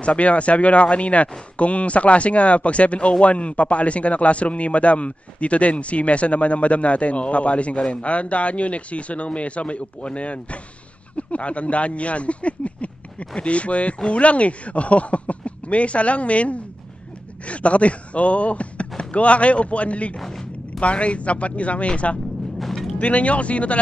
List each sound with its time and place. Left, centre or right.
0.0 s speech: left
20.2 s a sound: centre
20.8 s speech: left